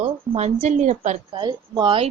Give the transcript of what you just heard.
மஞ்சள் நிற பற்கள், வாய்.